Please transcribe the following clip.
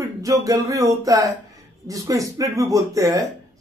जो गैलरी होता है, जिसको स्प्लिट भी बोलते हैं।